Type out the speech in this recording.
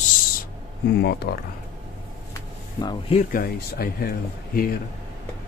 Motor. Now here guys, I have here.